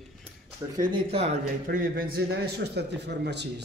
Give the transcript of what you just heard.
Perché in Italia i primi benzinai sono stati i farmacisti.